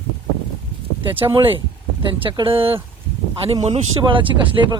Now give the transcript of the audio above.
त्याच्यामुळे त्यांच्याकडं आणि मनुष्यबळाची कसल्याही प्रकार.